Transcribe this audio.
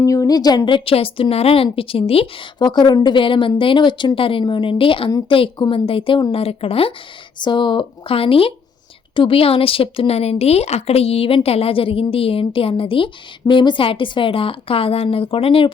రెవెన్యూని generate చేస్తున్నారని అనిపించింది. ఒక 2000 మంది అయినా వచ్చుంటారేమోనండి, అంత ఎక్కువ మంది అయితే ఉన్నారు ఇక్కడ. సో కానీ to be honest చెప్తున్నానండి, అక్కడ ఈవెంట్ ఎలా జరిగింది ఏంటి అన్నది మేము సాటిస్ఫైడా కాదా అన్నది కూడా నేను.